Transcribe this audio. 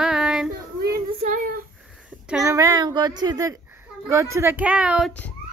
On. We're in the saya. Turn around. Go to the couch.